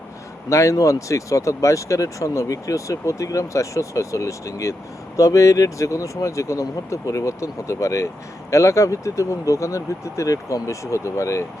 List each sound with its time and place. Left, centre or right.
0.5 s speech: left